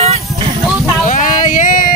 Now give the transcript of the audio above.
2,000. Oh, yeah!